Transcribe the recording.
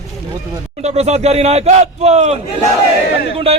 ప్రసాద్ గారి నాయకత్వం, కందికుంట.